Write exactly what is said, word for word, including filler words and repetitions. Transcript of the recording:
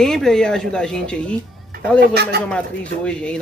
Sempre aí ajuda a gente aí. Tá levando mais uma matriz hoje aí.